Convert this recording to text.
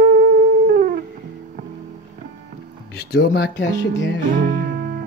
You stole my cash again.